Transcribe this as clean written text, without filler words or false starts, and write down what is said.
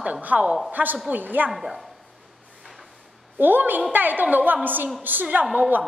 等号哦，它是不一样的。无明带动的妄心是让我们往。